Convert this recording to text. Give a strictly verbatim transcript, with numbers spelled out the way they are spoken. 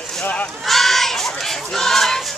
Fight is for.